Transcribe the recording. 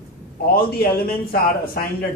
All the elements are assigned a